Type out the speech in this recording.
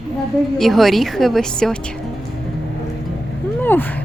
І горіхи висять. Ну,